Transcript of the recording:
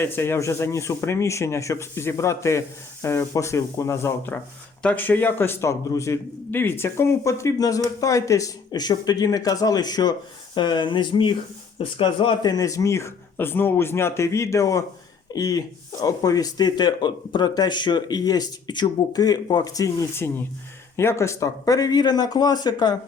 Я вже заніс у приміщення, щоб зібрати посилку на завтра. Так що якось так, друзі. Дивіться, кому потрібно, звертайтесь, щоб тоді не казали, що не зміг сказати, не зміг знову зняти відео і оповістити про те, що є чубуки по акційній ціні. Якось так. Перевірена класика.